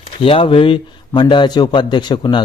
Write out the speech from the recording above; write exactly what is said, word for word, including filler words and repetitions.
यावेळी मंडळाचे उपाध्यक्ष कुणाल.